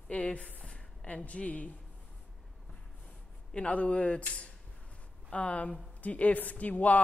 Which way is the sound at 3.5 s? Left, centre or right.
Left.